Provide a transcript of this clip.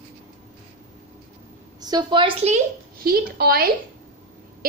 So firstly, heat oil.